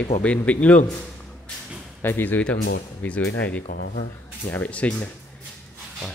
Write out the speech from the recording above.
Của bên Vĩnh Lương. Đây phía dưới tầng 1, phía dưới này thì có nhà vệ sinh này.